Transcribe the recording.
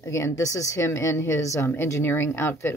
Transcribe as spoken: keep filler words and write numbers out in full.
Again, this is him in his um, engineering outfit.